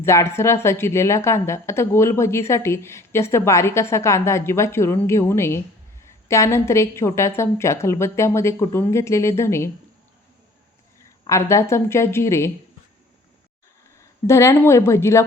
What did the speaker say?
जाडसर असा चिरलेला कांदा. आता गोल भजीसाठी जास्त बारीक असा कांदा अजिबात चिरून घेऊ नये. त्यानंतर एक छोटा चमचा खलबत्त्यामध्ये कुटून घेतलेले धने, अर्धा चमचा जिरे. धन्यांमुळे भजीला.